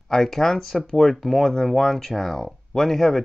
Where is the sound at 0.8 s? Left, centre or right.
Left.